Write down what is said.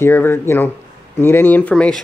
You ever, need any information.